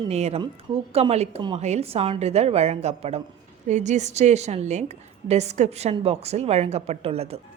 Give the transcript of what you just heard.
நேரம் ஊக்கமளிக்கும் வகையில் சான்றிதழ் வழங்கப்படும். Registration link description பாக்ஸில் வழங்கப்பட்டுள்ளது.